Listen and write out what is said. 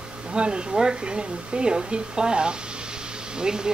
When he was working in the field, he'd plow. We'd be